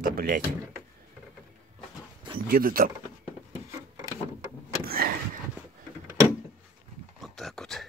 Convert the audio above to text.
Да, блять. Где ты там? Вот так вот.